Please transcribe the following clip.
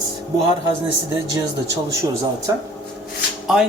Buhar haznesi de cihazda çalışıyor zaten. Aynı.